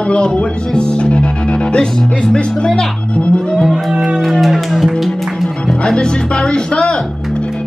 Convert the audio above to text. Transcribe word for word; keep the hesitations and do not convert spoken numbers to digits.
Unreliable Witnesses. This is Misdemeanor. And this is Barry Stern.